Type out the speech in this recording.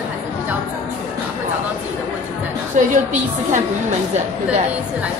还是比较准确的，会找到自己的问题在哪。所以就第一次看不育门诊，对不对？对，第一次来。